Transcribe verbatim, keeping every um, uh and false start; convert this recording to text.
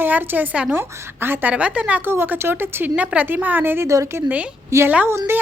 తయారు చేశాను. ఆ తర్వాత నాకు ఒక చోట చిన్న ప్రతిమ అనేది దొరికింది. ఎలా ఉంది?